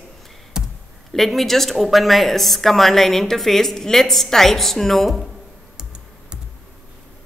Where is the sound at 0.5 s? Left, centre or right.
Centre.